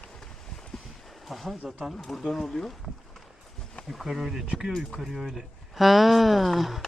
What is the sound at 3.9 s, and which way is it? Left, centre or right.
Speech, centre.